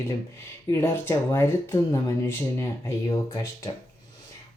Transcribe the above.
ഇടർച്ച വരുത്തുന്ന മനുഷ്യന് അയ്യോ കഷ്ടം.